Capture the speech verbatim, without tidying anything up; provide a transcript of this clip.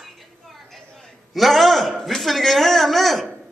Nuh-uh. We finna get ham now.